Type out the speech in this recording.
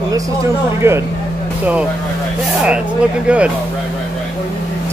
And this is doing pretty good. So, yeah, it's looking good.